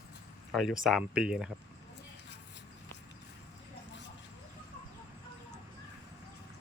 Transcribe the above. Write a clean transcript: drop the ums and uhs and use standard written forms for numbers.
อายุ 3 ปีนะครับ